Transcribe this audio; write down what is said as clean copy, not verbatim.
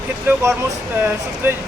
ক্ষেত্রেও কর্মসূত্রে।